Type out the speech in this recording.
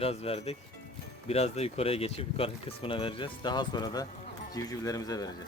Biraz verdik. Biraz da yukarıya geçip yukarı kısmına vereceğiz. Daha sonra da civcivlerimize vereceğiz.